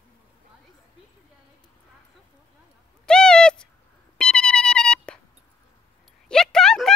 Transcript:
Tschüss. Piep, piep, piep, piep. Ja, komm,